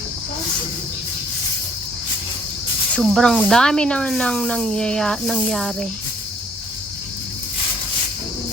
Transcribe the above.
Sobrang dami nang nangyari.